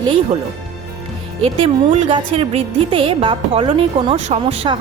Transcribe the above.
দিলেই হলো। এতে মূল গাছের বৃদ্ধিতে বা ফলনে কোনো সমস্যা।